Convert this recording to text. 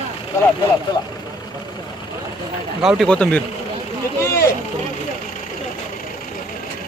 गावठी कोथिंबीर.